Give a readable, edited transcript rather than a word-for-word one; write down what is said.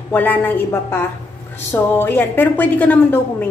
Wala nang iba pa. So, ayan. Pero pwede ka naman daw humingi.